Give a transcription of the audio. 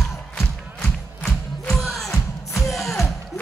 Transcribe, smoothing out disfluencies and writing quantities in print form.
1, 2.